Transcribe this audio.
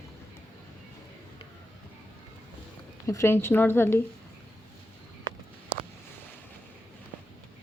French not झाली.